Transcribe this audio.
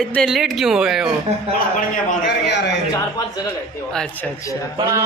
इतने लेट क्यों हो गए हो? बढ़िया बात कर क्या रहे थे? 4-5 जगह गए थे। अच्छा।